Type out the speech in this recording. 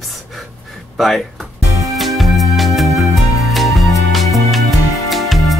Bye.